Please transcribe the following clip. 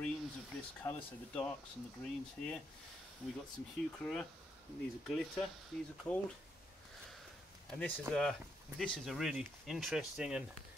Greens of this colour, so the darks and the greens here. And we've got some heuchera. These are glitter, these are called. And this is a really interesting and